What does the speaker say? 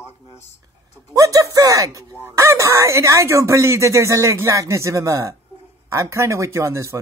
Loch Ness. What the fuck? I'm high and I don't believe that there's a Lake Loch Ness in my. I'm kind of with you on this one.